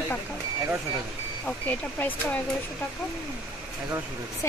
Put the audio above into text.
টাকা। 1100 টাকা। ওকে, এটা প্রাইসটাও 1100 টাকা। 1100 টাকা।